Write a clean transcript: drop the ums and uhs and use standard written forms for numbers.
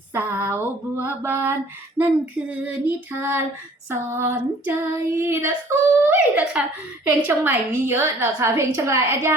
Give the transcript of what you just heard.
สาวบัวบาน นั่นคือนิทานสอนใจ นะโอ้ยนะคะ เพลงเชียงใหม่มีเยอะนะคะ เพลงเชียงรายแอดย่า